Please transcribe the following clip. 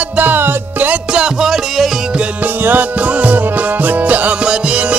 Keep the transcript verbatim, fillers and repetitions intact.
दा कैचा होड़ी गलियां तू बट्टा मरनी।